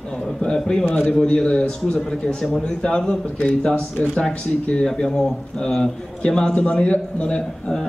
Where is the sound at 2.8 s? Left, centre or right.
Centre.